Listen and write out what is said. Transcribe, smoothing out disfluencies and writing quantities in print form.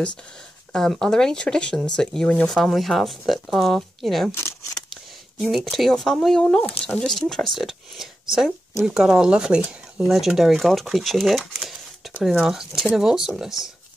Are there any traditions that you and your family have that are, you know, unique to your family or not? I'm just interested. So we've got our lovely legendary god creature here to put in our tin of awesomeness.